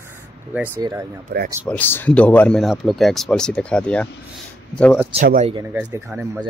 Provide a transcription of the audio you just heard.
तो गाइस ये रहा यहाँ पर एक्सपल्स, दो बार मैंने आप लोग का एक्सपल्स ही दिखा दिया। जब अच्छा बाइक है ना गाइस, दिखाने में मज़ा।